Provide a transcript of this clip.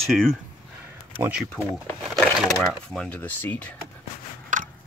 Two, once you pull the door out from under the seat,